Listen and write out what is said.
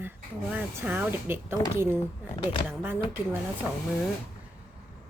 เพราะว่าเช้าเด็กๆต้องกินเด็กหลังบ้านต้องกินวันละสองมื้อ